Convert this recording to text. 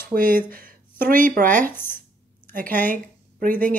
With 3 breaths, okay, breathing.